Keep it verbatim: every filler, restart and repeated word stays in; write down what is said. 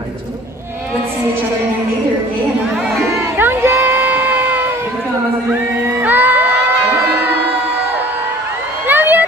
Let's see each other again later, okay? And have fun. Youngjae! Bye! Love you.